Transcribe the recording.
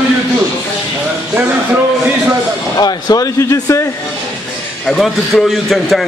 You do. Let me throw this right back. All right, so what did you just say? I'm going to throw you 10 times.